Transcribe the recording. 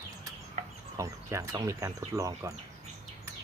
ของทุกอย่างต้องมีการทดลองก่อน